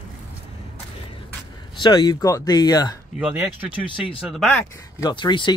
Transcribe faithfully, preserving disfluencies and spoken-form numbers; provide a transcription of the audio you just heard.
So you've got the uh, you got the extra two seats at the back. You've got three seats.